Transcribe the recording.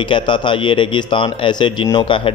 कहता था ये रेगिस्तान ऐसे जिन्नों का।